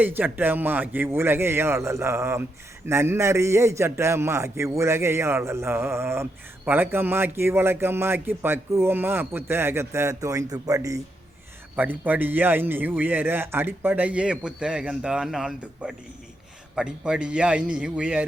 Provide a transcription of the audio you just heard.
சட்டமாக்கி உலகை ஆளலாம். நன்னறியை சட்டமாக்கி உலகை ஆளலாம். பழக்கமாக்கி வழக்கமாக்கி பக்குவமாக புத்தகத்தை தோய்ந்து படி. படிப்படியாய் நீ உயர அடிப்படையே புத்தகந்தான் ஆழ்ந்து படி. படிப்படியாய் நீ உயர.